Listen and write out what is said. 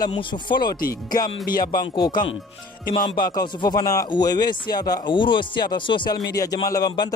La musu foloo ti Gambia bankoo kaŋ. Imam Bakawsu Fofana, weewee siyaata, wuroo siyaata social media jamaa labaŋ banta.